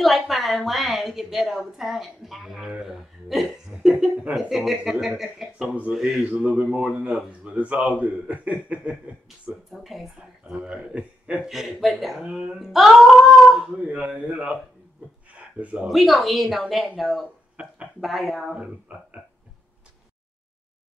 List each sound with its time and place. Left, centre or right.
0.0 s a woman's voice: centre
4.5 s a woman's voice: centre
6.2 s speech: centre
9.5 s a woman's voice: centre
10.5 s a man's voice: centre
11.4 s a woman's voice: centre
13.6 s speech: centre
15.3 s a sound: centre
15.9 s a woman's voice: centre
17.6 s a sound: right
18.0 s speech: centre